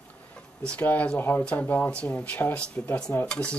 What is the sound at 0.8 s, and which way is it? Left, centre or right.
Speech, left.